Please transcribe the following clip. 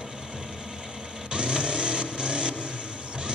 (no speech)